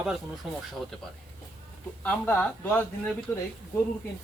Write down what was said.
আবার কোনো সমস্যা হতে পারে। তো আমরা 10 দিনের ভিতরে গরুর কিন্তু।